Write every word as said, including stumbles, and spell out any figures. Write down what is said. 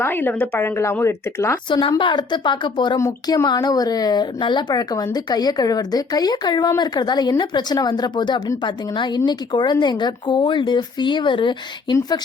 இல்லை வந்து பழங்களாகவும் எடுத்துக்கலாம். ஸோ நம்ம அடுத்து பார்க்க போகிற முக்கியமான ஒரு நல்ல பழக்கம் வந்து கையை கழுவுறது. கையை கழுவாமல் இருக்கிறதால என்ன பிரச்சனை வந்துட போகுது அப்படின்னு பார்த்தீங்கன்னா, இன்னைக்கு குழந்தைங்க gold, fever, infection.